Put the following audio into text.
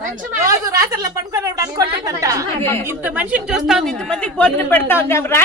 రోజు రాత్రుల్లో పడుకునేప్పుడు అనుకుంటుందంట, ఇంత మనిషిని చూస్తా ఉంది, ఇంత మందికి భోజనం పెడతా ఉంది, ఆమె.